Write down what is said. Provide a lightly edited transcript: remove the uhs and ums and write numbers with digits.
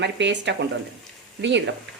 மாதிரி பேஸ்ட்டாக கொண்டு வந்து இதையும் இதில் போட்டு.